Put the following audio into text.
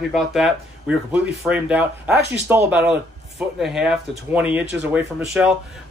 About that. We were completely framed out. I actually stole about another foot and a half to 20 inches away from Michelle.